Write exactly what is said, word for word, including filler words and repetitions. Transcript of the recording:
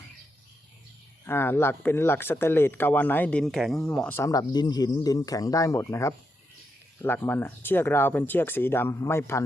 อ่าหลักเป็นหลักสเตนเลสกาวาไนท์ดินแข็งเหมาะสำหรับดินหินดินแข็งได้หมดนะครับ หลักมันอะเชือกราวเป็นเชือกสีดำไม่พัน